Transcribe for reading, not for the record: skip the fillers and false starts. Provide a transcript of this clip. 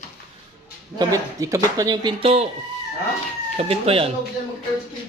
Ikabit pa niya yung pinto. Ha? Kabit pa yan. Magkabit.